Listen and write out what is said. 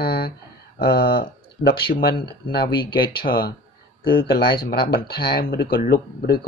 Document Navigator គឺកន្លែងសម្រាប់បន្ថែមឬក៏លុបឬ។